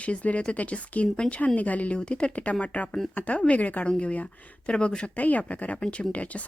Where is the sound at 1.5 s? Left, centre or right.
Left.